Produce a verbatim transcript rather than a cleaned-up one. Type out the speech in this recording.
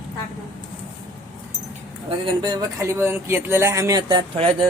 बघा, गणपती बाप्पा खाली बघ घेतलेला आहे आम्ही आता थोड्या.